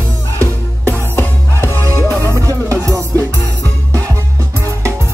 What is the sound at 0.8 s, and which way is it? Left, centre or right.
Music, left.